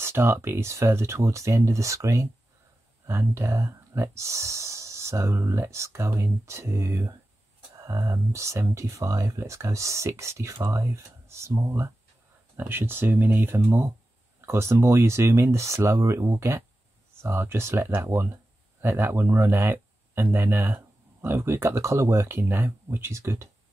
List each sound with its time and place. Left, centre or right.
0.0 s speech: right